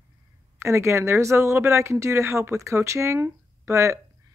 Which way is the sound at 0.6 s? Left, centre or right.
Right.